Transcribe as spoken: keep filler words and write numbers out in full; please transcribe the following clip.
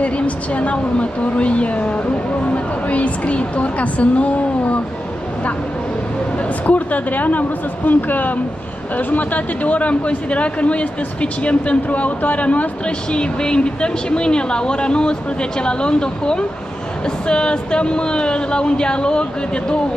Oferim scena următorului, următorului scriitor ca să nu... Da. Scurt, Adriana, am vrut să spun că jumătate de oră am considerat că nu este suficient pentru autoarea noastră și vă invităm și mâine la ora nouăsprezece la Londo Home să stăm la un dialog de două.